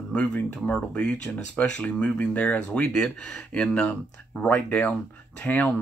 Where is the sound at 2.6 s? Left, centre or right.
Centre.